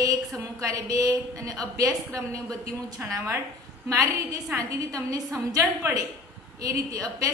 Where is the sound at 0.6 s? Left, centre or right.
Right.